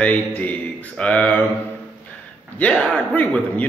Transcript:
Diggs. Yeah, I agree with him. You